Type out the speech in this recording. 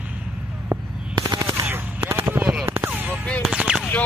Смотрим, я ворон. Противник.